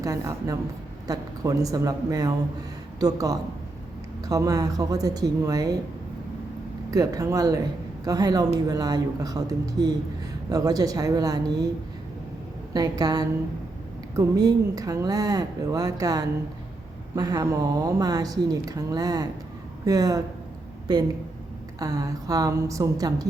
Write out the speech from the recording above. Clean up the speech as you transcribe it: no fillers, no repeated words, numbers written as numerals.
การอาบน้ำตัดขนสำหรับแมวตัวก่อน เขามาเขาก็จะทิ้งไว้ เกือบทั้งวันเลย ก็ให้เรามีเวลาอยู่กับเขาเต็มที่ เราก็จะใช้เวลานี้ ในการ grooming ครั้งแรก หรือว่าการ มาหาหมอมาคลินิกครั้งแรก เพื่อ เป็น ความทรงจำที่